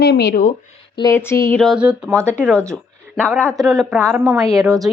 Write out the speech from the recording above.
మీరు లేచి ఈరోజు మొదటి రోజు నవరాత్రులు ప్రారంభమయ్యే రోజు.